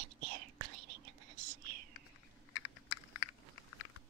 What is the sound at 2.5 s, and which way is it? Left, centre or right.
Computer keyboard, left.